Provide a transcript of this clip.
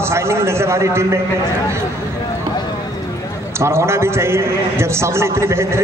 Shining नजर आ रही team में और होना भी चाहिए जब सामने इतनी बेहतरीन।